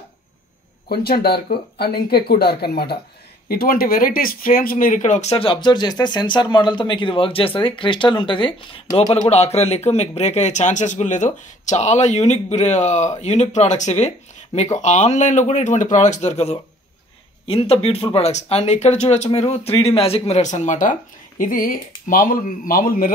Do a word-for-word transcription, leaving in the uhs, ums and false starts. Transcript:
కొంచెం dark and ఇంకా ఎక్కువ డార్క్ అనమాట. ఇటువంటి వెరైటీస్ ఫ్రేమ్స్ మీరు ఇక్కడ ఒకసారి అబ్జర్వ్ చేస్తే సెన్సార్ మోడల్తో మీకు ఇది వర్క్ చేస్తుంది. క్రిస్టల్ ఉంటుంది, లోపల కూడా ఆక్రలిక్, మీకు బ్రేక్ అయ్యే ఛాన్సెస్ కూడా లేదు. చాలా unique unique products ఇవి. మీకు ఆన్లైన్లో కూడా ఇటువంటి ప్రోడక్ట్స్ దొరకదు, ఇంత beautiful products. And ఇక్కడ చూడొచ్చు మీరు three D magic mirrors అనమాట. ఇది మామూలు మామూలు మిర్రర్.